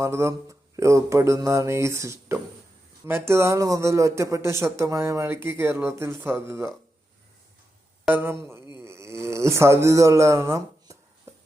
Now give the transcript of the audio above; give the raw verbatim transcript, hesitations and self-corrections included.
മർദ്ദം രൂപപ്പെടുന്നതാണ് ഈ സിസ്റ്റം. മറ്റന്നാൾ മുതൽ ഒറ്റപ്പെട്ട ശക്തമായ മഴയ്ക്ക് കേരളത്തിൽ സാധ്യത. കാരണം സാധ്യതയുള്ള കാരണം.